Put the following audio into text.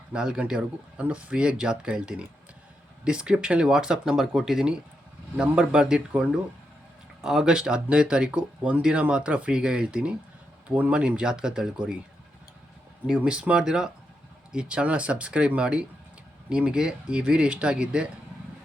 4 ಗಂಟೆವರೆಗೂ ನಾನು ಫ್ರೀಯಾಗಿ ಜಾತಕ ಹೇಳ್ತೀನಿ. ಡಿಸ್ಕ್ರಿಪ್ಷನಲ್ಲಿ ವಾಟ್ಸಪ್ ನಂಬರ್ ಕೊಟ್ಟಿದ್ದೀನಿ. ನಂಬರ್ ಬರೆದಿಟ್ಕೊಂಡು ಆಗಸ್ಟ್ 15 ತಾರೀಕು ಒಂದಿನ ಮಾತ್ರ ಫ್ರೀಗೆ ಹೇಳ್ತೀನಿ. ಫೋನ್ ಮಾಡಿ ನಿಮ್ಮ ಜಾತಕ ತಿಳ್ಕೊರಿ. ನೀವು ಮಿಸ್ ಮಾಡ್ದಿರ ಈ ಚಾನಲ್ ಸಬ್ಸ್ಕ್ರೈಬ್ ಮಾಡಿ. ನಿಮಗೆ ಈ ವಿಡಿಯೋ ಇಷ್ಟ ಆಗಿದ್ದೆ.